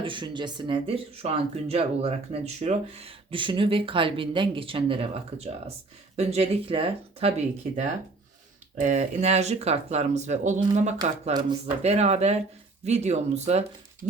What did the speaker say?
Düşüncesi nedir? Şu an güncel olarak ne düşünüyor? Düşünüyor ve kalbinden geçenlere bakacağız. Öncelikle tabii ki de enerji kartlarımız ve olumlama kartlarımızla beraber videomuza.